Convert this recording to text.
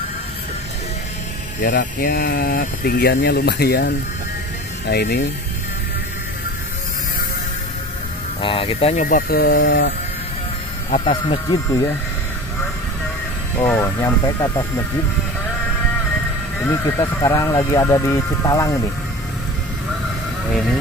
Jaraknya, ketinggiannya lumayan. Nah ini. Nah, kita nyoba ke atas masjid tuh ya. Oh, nyampe ke atas masjid. Ini kita sekarang lagi ada di Citalang nih. Ini.